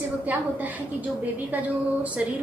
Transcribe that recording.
वो क्या होता है कि जो बेबी का जो शरीर।